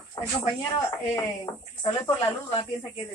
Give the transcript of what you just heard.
El compañero, tal vez por la luz, ¿va? Piensa que es de